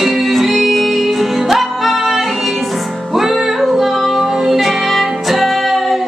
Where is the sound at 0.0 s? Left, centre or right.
Centre.